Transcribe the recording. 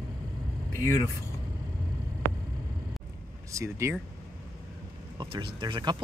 Beautiful. See the deer? Oh, there's a couple.